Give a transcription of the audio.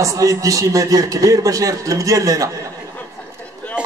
خاص لي يدي شي مدير كبير باش يرد المدير لهنا.